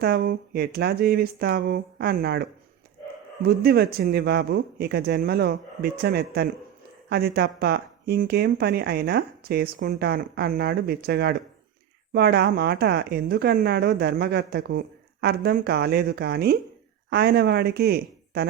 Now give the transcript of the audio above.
ఎట్లా జీవిస్తావు అన్నాడు. బుద్ధి వచ్చింది బాబు, ఇక జన్మలో బిచ్చమెత్తను, అది తప్ప ఇంకేం పని అయినా చేసుకుంటాను అన్నాడు బిచ్చగాడు. వాడా మాట ఎందుకన్నాడో ధర్మకర్తకు అర్థం కాలేదు. కానీ ఆయన వాడికి తన